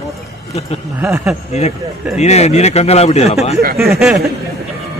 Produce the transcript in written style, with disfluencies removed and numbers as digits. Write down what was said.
ನೀನೇ ನೀನೇ ನೀನೇ ಕಂಗಾಲಾಗ್ಬಿಟ್ಟಿಯಲ್ಲಪ್ಪ.